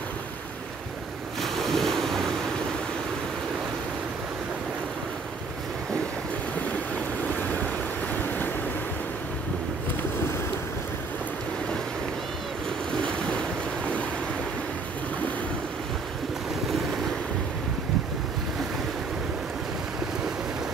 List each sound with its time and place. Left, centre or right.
1.4 s ocean: centre
13.0 s waves: centre